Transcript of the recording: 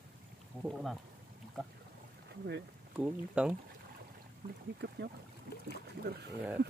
Puto na. Kugtang. Hikap niyo. Yeah.